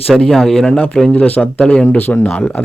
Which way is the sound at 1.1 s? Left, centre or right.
Left.